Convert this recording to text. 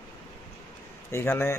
এইখানে।